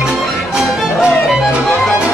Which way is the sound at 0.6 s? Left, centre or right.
Centre.